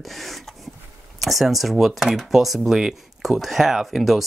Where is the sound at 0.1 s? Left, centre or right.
Centre.